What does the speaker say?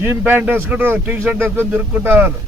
Jean pant వేసుకుంటారు, T shirt వేసుకుని తిరుక్కుంటారు.